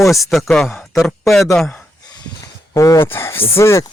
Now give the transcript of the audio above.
Ось така торпеда. От, все як.